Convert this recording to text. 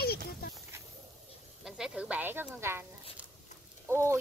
Mình sẽ thử bẻ cái con gà này. Ôi.